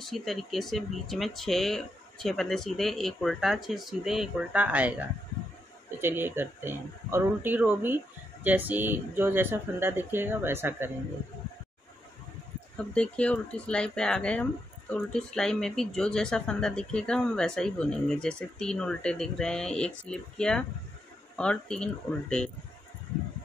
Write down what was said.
इसी तरीके से बीच में 6 फंदे सीधे, एक उल्टा, 6 सीधे, एक उल्टा आएगा। तो चलिए करते हैं। और उल्टी रो भी जैसी जो जैसा फंदा दिखेगा वैसा करेंगे। अब देखिए उल्टी सिलाई पे आ गए हम। तो उल्टी सिलाई में भी जो जैसा फंदा दिखेगा हम वैसा ही बुनेंगे। जैसे 3 उल्टे दिख रहे हैं, एक स्लिप किया और 3 उल्टे।